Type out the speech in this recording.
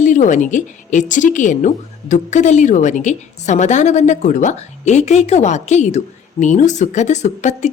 ರುವವನಿಗೆ ಎಚ್ಚರಿಕೆಯನ್ನು, ದುಃಖದಲ್ಲಿರುವವನಿಗೆ ಸಮಾಧಾನವನ್ನ ಕೊಡುವ ಏಕೈಕ ವಾಕ್ಯ ಇದು. ನೀನು ಸುಖದ ಸುಪ್ಪತ್ತಿಗೆ.